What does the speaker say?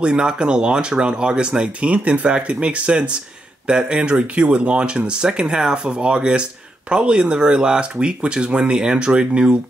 Not going to launch around August 19th. In fact, it makes sense that Android Q would launch in the second half of August, probably in the very last week, which is when the Android new